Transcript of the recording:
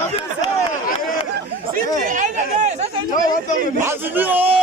Azimio.